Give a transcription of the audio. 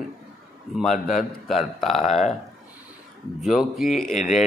मदद करता है, जो कि।